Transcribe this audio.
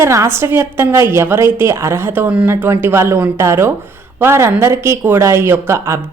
రాష్ట్ర వ్యాప్తంగా ఎవరైతే అర్హత ఉన్నటువంటి వాళ్ళు ఉంటారో వారందరికీ కూడా ఈ యొక్క